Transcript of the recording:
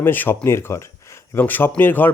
স্বপ্নের ঘর এবং স্বপ্নের ঘর।